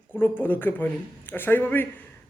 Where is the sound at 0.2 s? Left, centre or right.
Left.